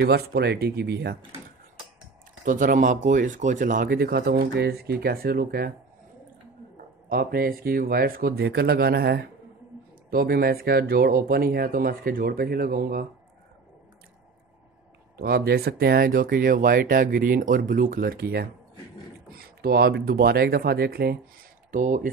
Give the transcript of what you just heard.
Reverse polarity की भी है। तो ज़रा मैं आपको इसको चला के दिखाता हूँ कि इसकी कैसे लुक है। आपने इसकी वायर्स को देखकर लगाना है। तो अभी मैं इसका जोड़ ओपन ही है तो मैं इसके जोड़ पे ही लगाऊंगा। तो आप देख सकते हैं जो कि ये वाइट है, ग्रीन और ब्लू कलर की है। तो आप दोबारा एक दफ़ा देख लें। तो।